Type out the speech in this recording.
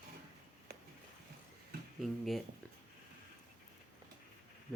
ಹಿಂಗೆ.